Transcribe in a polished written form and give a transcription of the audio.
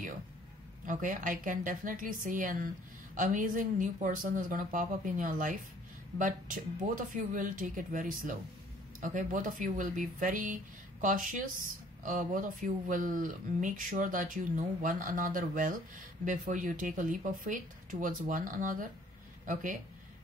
You. Okay, I can definitely see an amazing new person is going to pop up in your life, but both of you will take it very slow. Okay, both of you will be very cautious. Both of you will make sure that you know one another well before you take a leap of faith towards one another. Okay.